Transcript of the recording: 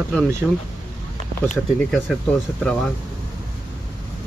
Transmisión, pues se tiene que hacer todo ese trabajo.